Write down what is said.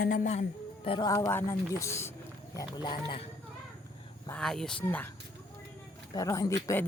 Naman. Pero awa ng Diyos. Yan, wala na. Maayos na. Pero hindi pwede.